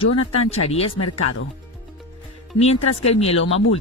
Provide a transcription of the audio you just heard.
Jonathan Charies Mercado. Mientras que el mieloma múltiple